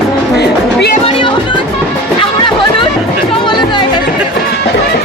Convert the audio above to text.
বিয়ে বাড়িও হলুদ, আমরা হলুদ, সব হলুদ হয়ে গেছে।